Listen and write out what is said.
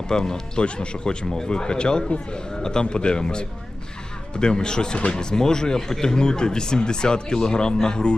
Напевно, точно, що хочемо в качалку, а там подивимось. Подивимось, що сьогодні зможу я потягнути 80 кг на гру.